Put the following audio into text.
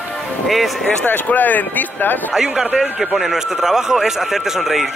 Es esta escuela de dentistas. Hay un cartel que pone: nuestro trabajo es hacerte sonreír.